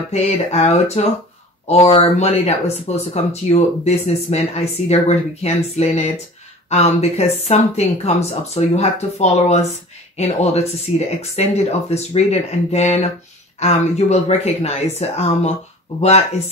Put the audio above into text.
Paid out or money that was supposed to come to you, businessmen, I see they're going to be canceling it because something comes up. So you have to follow us in order to see the extended of this reading, and then you will recognize what is.